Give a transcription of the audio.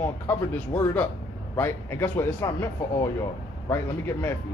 Cover this word up, right? And guess what? It's not meant for all y'all, right? Let me get Matthew.